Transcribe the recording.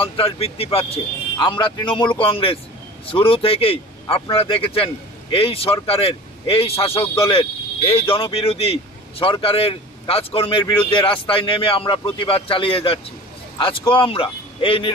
সন্ত্রাস বৃদ্ধি পাচ্ছে। আমরা তৃণমূল কংগ্রেস শুরু থেকেই আপনারা দেখেছেন এই সরকারের, এই শাসক দলের, এই জনবিরোধী সরকারের কাজকর্মের বিরুদ্ধে রাস্তায় নেমে আমরা প্রতিবাদ চালিয়ে যাচ্ছি। আজকেও আমরা এই।